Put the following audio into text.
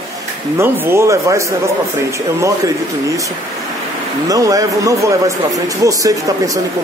Não vou levar esse negócio pra frente. Eu não acredito nisso. Não vou levar isso pra frente. Você que tá pensando em